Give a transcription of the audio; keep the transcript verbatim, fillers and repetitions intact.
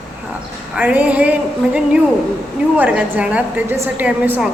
हां, आणि हे म्हणजे न्यू न्यू वर्गात जाणार, त्याच्यासाठी आम्ही सॉ.